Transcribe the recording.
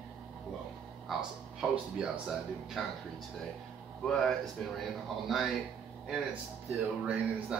Well, I was supposed to be outside doing concrete today, but it's been raining all night and it's still raining. It's not